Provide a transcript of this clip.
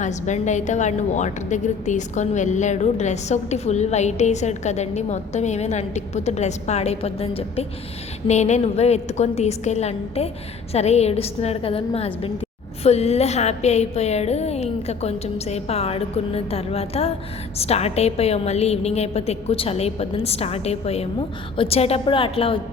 Husband అయితే వాడిని water దగ్గరికి తీసుకొని వెళ్ళాడు. డ్రెస్ ఒకటి ఫుల్ వైట్ వేసాడు కదండి, మొత్తం ఏమైనా అంటికిపోతే డ్రెస్ పాడైపోద్దని చెప్పి నేనే నువ్వే ఎత్తుకొని తీసుకెళ్ళి అంటే సరే ఏడుస్తున్నాడు కదా అని మా husband full happy అయిపోయాడు. ఇంకా కొంచెం సేపు ఆడుకున్న తర్వాత స్టార్ట్ అయిపోయాము. మళ్ళీ ఈవినింగ్ అయిపోతే ఎక్కువ చలి అయిపోద్దని స్టార్ట్ అయిపోయాము. వచ్చేటప్పుడు అట్లా.